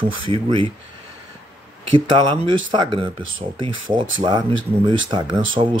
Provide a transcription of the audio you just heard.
Figure aí, que tá lá no meu Instagram, pessoal. Tem fotos lá no meu Instagram, só